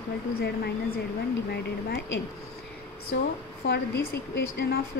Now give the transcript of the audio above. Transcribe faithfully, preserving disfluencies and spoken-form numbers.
Equal to Z minus Z one divided by N. So for this equation of.